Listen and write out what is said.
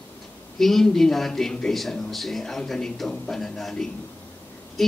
Hingin din natin kay San Jose ang ganitong pananalig.